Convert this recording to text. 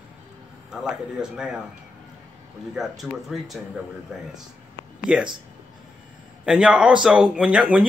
Not like it is now, when you got 2 or 3 teams that would advance. Yes. And y'all also, when